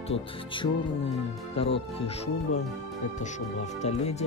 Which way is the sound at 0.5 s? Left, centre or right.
Centre.